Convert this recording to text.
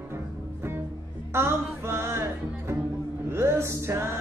I'm fine this time.